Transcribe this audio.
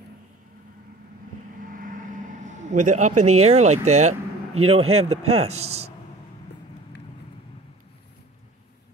With it up in the air like that, you don't have the pests.